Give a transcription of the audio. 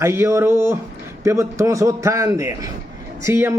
అయ్యోరు ప్రభుత్వం చూస్తాంది. సీఎం.